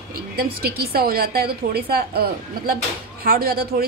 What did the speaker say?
एकदम स्टिकी सा हो जाता है, तो थोड़ी सा मतलब हार्ड हो जाता है, थोड़ी।